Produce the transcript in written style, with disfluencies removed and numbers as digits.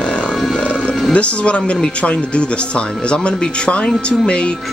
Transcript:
And this is what I'm going to be trying to do this time, is I'm going to be trying to make